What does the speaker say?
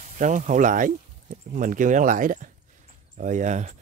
Rắn hổ lãi, mình kêu rắn lãi đó. Rồi.